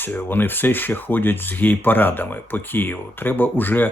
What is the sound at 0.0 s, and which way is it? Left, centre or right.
Speech, left.